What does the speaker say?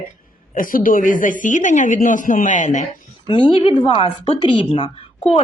Судові засідання відносно мене. Мені від вас потрібна копія.